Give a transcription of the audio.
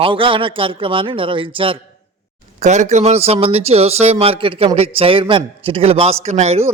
అవగాహన కార్యక్రమాన్ని నిర్వహించారు. కార్యక్రమానికి సంబంధించి వ్యవసాయ market committee chairman Chitikala Bhaskar Naidu,